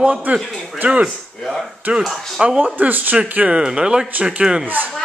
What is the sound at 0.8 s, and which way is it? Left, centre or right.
Speech, right.